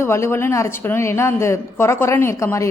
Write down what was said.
வலுவலுன்னு அரைச்சிக்கணும், இல்லைன்னா அந்த கொர கொரன்னு இருக்க மாதிரி.